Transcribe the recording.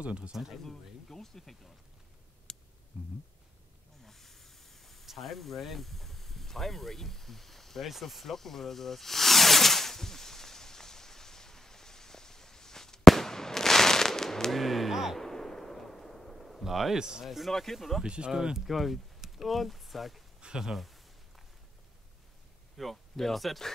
Sehr interessant. Also Ghost-Effekt aus. Time Rain. Time Rain. Vielleicht so Flocken oder sowas. Ui. Nice. Nice. Schöne Raketen, oder? Richtig geil. Guck mal, wie. Und zack. Ja. Ja. Set.